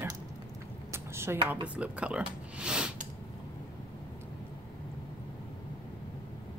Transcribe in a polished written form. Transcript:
I'll show y'all this lip color.